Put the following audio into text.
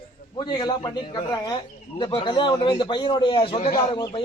பூஜைகள்லாம் பண்ணி கட்டுறாங்க. இந்த கல்யாணம் பண்ற இந்த பையனுடைய சொந்தக்காரங்க ஒரு பையன்.